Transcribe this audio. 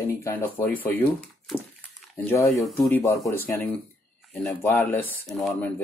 Any kind of worry for you. Enjoy your 2D barcode scanning in a wireless environment.